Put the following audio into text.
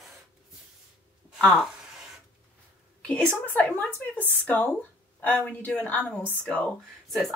Up. It's almost like, it reminds me of a skull when you do an animal skull. So it's